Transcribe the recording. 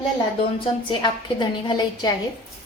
आपल्याला 2 चमचे अख्खे धणे घालायचे आहेत.